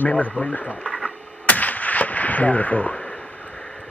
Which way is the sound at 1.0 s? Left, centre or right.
Left.